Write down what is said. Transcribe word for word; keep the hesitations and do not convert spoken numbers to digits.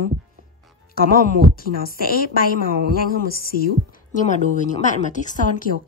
Có màu một thì nó sẽ bay màu nhanh hơn một xíu. Nhưng mà đối với những bạn mà thích son kiểu.